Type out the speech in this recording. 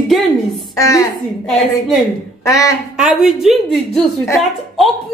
The game is, listen, I explain. I will drink the juice without opening.